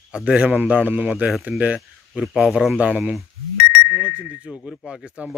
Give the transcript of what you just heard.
അദ്ദേഹം എന്താണെന്നും അദ്ദേഹത്തിന്റെ ഒരു പവർ എന്താണെന്നും നിങ്ങൾ ചിന്തിച്ചു നോക്കൂ. ഒരു പാകിസ്ഥാൻ.